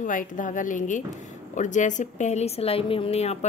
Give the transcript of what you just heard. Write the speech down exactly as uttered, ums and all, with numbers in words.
White धागा लेंगे और जैसे पहली सिलाई में हमने यहाँ पर।